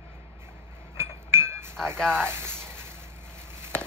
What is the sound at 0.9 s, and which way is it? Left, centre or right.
Clink, right.